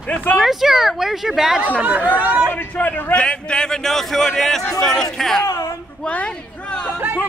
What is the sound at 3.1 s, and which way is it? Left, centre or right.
A man's voice, centre.